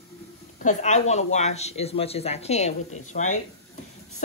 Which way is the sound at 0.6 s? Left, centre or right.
Left.